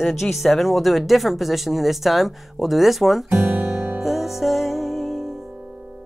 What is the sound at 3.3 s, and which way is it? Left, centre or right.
Guitar, right.